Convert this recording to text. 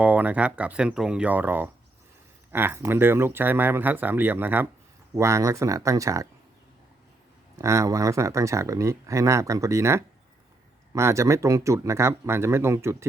นะครับ กับเส้นตรงยร อ่ะเหมือนเดิมลูกใช้ไม้บรรทัดสามเหลี่ยมนะครับ วางลักษณะตั้งฉาก วางลักษณะตั้งฉากแบบนี้ให้นาบกันพอดีนะ มันอาจจะไม่ตรงจุดนะครับ มันจะไม่ตรงจุดที่